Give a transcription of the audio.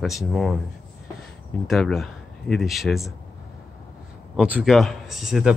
Facilement une table et des chaises. En tout cas, si cet